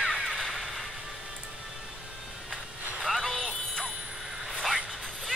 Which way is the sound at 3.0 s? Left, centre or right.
Centre.